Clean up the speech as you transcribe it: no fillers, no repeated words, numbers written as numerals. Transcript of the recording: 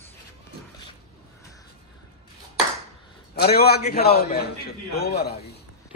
अरे वो आगे खड़ा हो गया, दो बार आ गई।